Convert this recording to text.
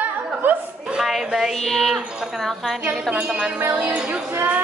Hai bayi, perkenalkan ini teman-teman Meliu juga.